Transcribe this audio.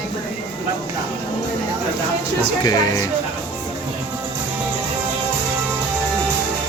Okay.